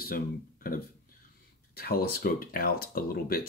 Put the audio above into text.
System kind of telescoped out a little bit.